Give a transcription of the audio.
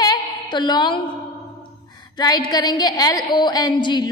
है, तो long right करेंगे LONG।